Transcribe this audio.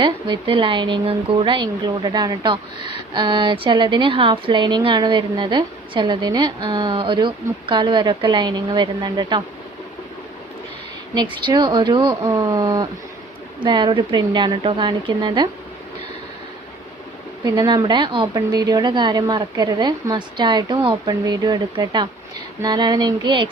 വിത്ത് ലൈനിങ്ങും കൂടെ ഇൻക്ലൂഡഡ് ആണ് കേട്ടോ. ചിലതിന് ഹാഫ് ലൈനിങ് ആണ് വരുന്നത്, ചിലതിന് ഒരു മുക്കാൽ വരെയൊക്കെ ലൈനിങ് വരുന്നുണ്ട് കേട്ടോ. നെക്സ്റ്റ് ഒരു വേറൊരു പ്രിന്റാണ് കേട്ടോ കാണിക്കുന്നത്. പിന്നെ നമ്മുടെ ഓപ്പൺ വീഡിയോയുടെ കാര്യം മറക്കരുത്. മസ്റ്റായിട്ടും ഓപ്പൺ വീഡിയോ എടുക്കട്ടോ, എന്നാലാണ് നിങ്ങൾക്ക്.